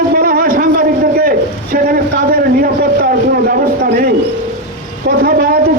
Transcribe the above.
বলা হয় সাংবাদিকদেরকে, সেখানে তাদের নিরাপত্তার কোনো ব্যবস্থা নেই। কথা বাড়াতে।